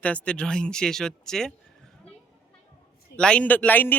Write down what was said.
আস্তে আস্তে ড্রয়িং শেষ হচ্ছে। লাইন লাইন দিয়ে।